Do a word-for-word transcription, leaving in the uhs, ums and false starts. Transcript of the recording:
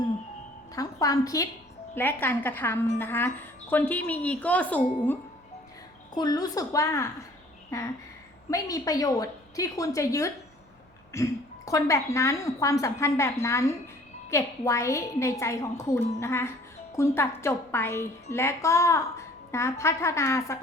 ทั้งความคิดและการกระทำนะคะ คนที่มีอีโก้สูง คุณรู้สึกว่านะไม่มีประโยชน์ที่คุณจะยึด คนแบบนั้นความสัมพันธ์แบบนั้น เก็บไว้ในใจของคุณนะคะ คุณตัดจบไปและก็นะพัฒนา